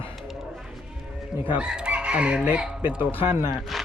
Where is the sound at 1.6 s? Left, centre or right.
Right.